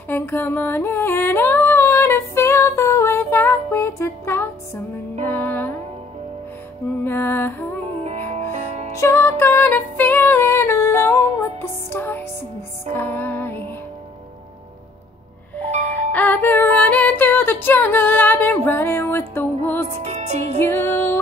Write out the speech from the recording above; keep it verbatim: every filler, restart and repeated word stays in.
And come on in, I wanna feel the way that we did that summer night, night. Drunk on a feeling alone with the stars in the sky. I've been running through the jungle, I've been running with the wolves to get to you.